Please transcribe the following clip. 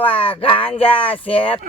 ಗಾಂಜಾ ಸೇತ.